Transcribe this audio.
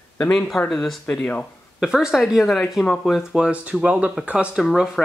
The main part of this video. The first idea that I came up with was to weld up a custom roof rack.